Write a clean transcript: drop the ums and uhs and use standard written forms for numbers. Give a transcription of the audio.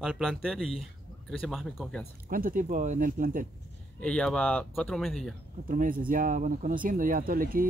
Al plantel y crece más mi confianza. ¿Cuánto tiempo en el plantel? Ella va 4 meses ya. 4 meses, ya, bueno, conociendo ya todo el equipo.